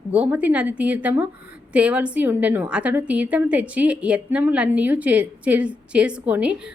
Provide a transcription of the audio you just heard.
గోమతి నది తీర్థము తేవలసియుండెను. అతడు తీర్థము తెచ్చి యత్నములన్నియు చేసుకొని.